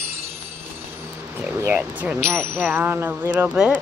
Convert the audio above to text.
Okay, we got to turn that down a little bit.